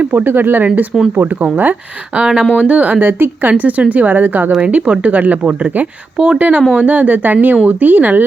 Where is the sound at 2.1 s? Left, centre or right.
Centre; by 4.5 s right.